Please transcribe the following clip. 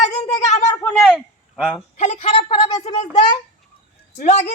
কয়দিন থেকে আমার ফোনে হ্যাঁ। খালি খারাপ খারাপ এসএমএস দেয়, লগ।